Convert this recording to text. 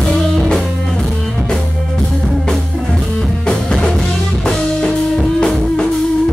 (no speech)